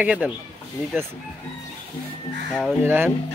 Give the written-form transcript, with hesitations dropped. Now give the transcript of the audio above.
রেখে দেন, নিতেছি। হ্যাঁ, উনি রাখেন।